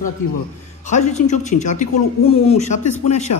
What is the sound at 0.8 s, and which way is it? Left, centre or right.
A woman's voice, centre.